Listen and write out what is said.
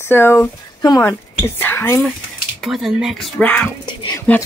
So, come on. It's time for the next round. We have to